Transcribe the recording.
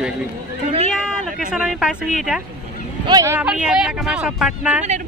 ধুনীয়া লোকেশ্যন আমি পাইছোহি এতিয়া। আৰু আমি এইবিলাক আমাৰ চব পাৰ্টনাৰ।